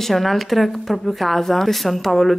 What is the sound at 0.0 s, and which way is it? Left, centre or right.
A woman's voice, centre.